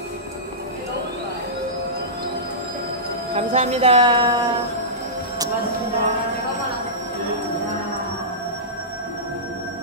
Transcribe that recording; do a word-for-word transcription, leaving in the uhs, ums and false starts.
감사합니다. 고맙습니다.